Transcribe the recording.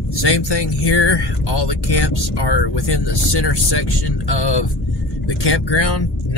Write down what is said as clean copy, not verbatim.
Same thing here. All the camps are within the center section of the campground.